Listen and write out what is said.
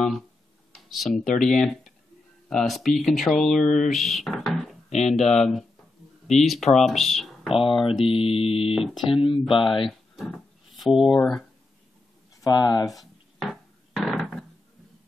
Some 30 amp speed controllers, and these props are the 10 by 4 5.